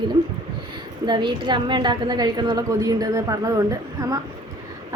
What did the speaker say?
എന്താ വീട്ടിൽ അമ്മ ഉണ്ടാക്കുന്ന കഴിക്കണം എന്നുള്ള കൊതിയുണ്ടെന്ന് പറഞ്ഞതുകൊണ്ട് അമ്മ.